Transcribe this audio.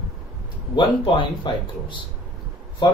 1.5 crores.